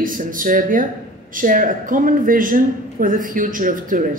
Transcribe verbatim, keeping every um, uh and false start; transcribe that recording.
And Serbia share a common vision for the future of tourism.